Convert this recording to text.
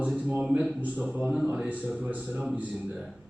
Hz. Muhammed Mustafa'nın aleyhissalatü vesselam izinde.